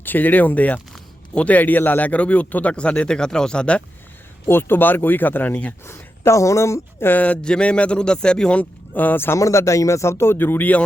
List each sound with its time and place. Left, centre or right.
0.0 s a man's voice: left
4.4 s a man's voice: left
5.8 s speech: left
7.1 s a man's voice: left
8.9 s speech: left
9.4 s speech: left